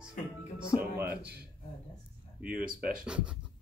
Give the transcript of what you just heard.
So much. You especially.